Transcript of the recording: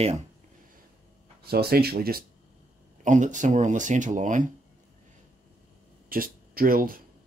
Down. So essentially just somewhere on the center line, just drilled.